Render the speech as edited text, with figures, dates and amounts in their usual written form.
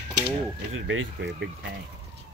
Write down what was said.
Cool. Yeah, this is basically a big tank.